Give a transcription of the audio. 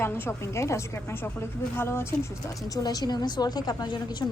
Shopping guide. আজকে আপনারা সকলে খুবই ভালো আছেন, সুস্থ আছেন। চলে আসি উইমেন্স ওয়ার্ল্ড থেকে আপনার জন্য কিছু।